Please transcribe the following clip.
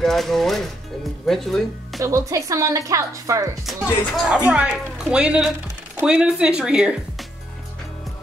Guy gonna win, and eventually. So we'll take some on the couch first. All right, queen of the century here.